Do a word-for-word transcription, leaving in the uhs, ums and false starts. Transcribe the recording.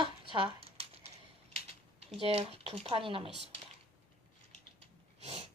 자, 이제 두 판이 남아 있습니다.